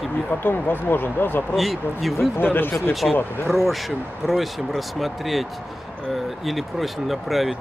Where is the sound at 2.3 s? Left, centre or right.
Left.